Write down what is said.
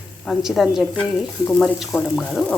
మంచిదని చెప్పి గుమ్మరించుకోవడం కాదు.